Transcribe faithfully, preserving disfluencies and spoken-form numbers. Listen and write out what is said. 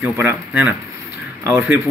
क्यों पड़ा, है ना। और फिर।